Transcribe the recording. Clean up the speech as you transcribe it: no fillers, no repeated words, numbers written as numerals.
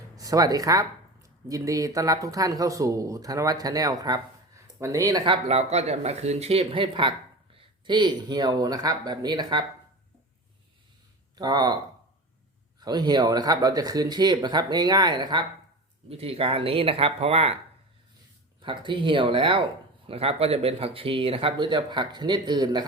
สวัสดีครับ ยินดีต้อนรับทุกท่านเข้าสู่ธนวัฒน์ Channel ครับ วันนี้นะครับเราก็จะมาคืนชีพให้ผัก ที่เหี่ยวนะครับ แบบนี้นะครับ ก็ เขาเหี่ยวนะครับ เราจะคืนชีพนะครับ ง่าย ๆนะครับ วิธีการนี้นะครับ เพราะว่า ผักที่เหี่ยวแล้วนะครับ ก็จะเป็นผักชีนะครับ หรือจะผักชนิดอื่นนะครับ